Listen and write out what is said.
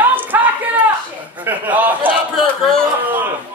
Don't cock it up! Get up here, girl!